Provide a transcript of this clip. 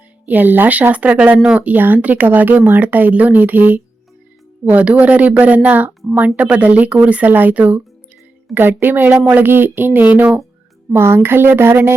ಎಲ್ಲ ಶಾಸ್ತ್ರಗಳನ್ನು ಯಾಂತ್ರಿಕವಾಗಿ ಮಾಡ್ತಾ ಇದ್ಲು ನಿಧಿ. ವಧುವರರಿಬ್ಬರನ್ನ ಮಂಟಪದಲ್ಲಿ ಕೂರಿಸಲಾಯಿತು. ಗಟ್ಟಿ ಮೇಳ ಮೊಳಗಿ ಇನ್ನೇನು ಮಾಂಗಲ್ಯ ಧಾರಣೆ.